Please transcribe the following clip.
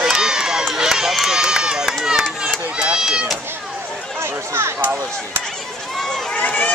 This about you, Trump said this about you, what did you say back to him versus policy?